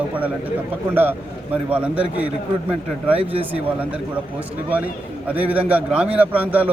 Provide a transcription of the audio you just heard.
బాగుపడాలంటే తప్పకుండా మరి వాళ్ళందరికీ రిక్రూట్మెంట్ డ్రైవ్ చేసి వాళ్ళందరికీ కూడా పోస్టులు ఇవ్వాలి. అదేవిధంగా గ్రామీణ ప్రాంతాల్లో.